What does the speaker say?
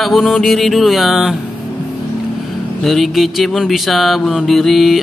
Bunuh diri dulu ya. Dari GC pun bisa bunuh diri.